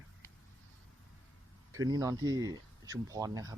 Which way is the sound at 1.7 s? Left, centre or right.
Centre.